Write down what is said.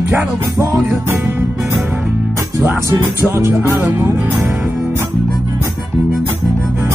California. So I said, Georgia, I don't know.